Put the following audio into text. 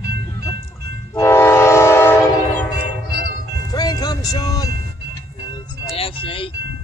Train coming, Sean. Yeah, Shay.